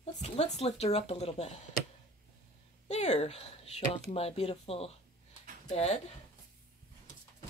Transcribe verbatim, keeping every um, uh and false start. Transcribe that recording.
Let's, let's lift her up a little bit. There, show off my beautiful bed.